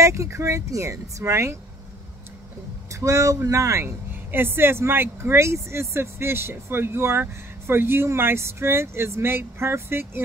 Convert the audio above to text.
2 Corinthians, right? 12:9. It says, my grace is sufficient for you. My strength is made perfect in